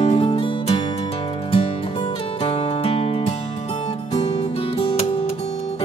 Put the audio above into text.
(no speech)